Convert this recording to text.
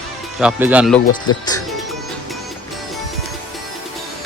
ते आपले जान लोक बसलेत.